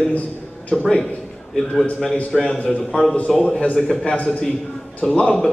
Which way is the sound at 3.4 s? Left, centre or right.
Left.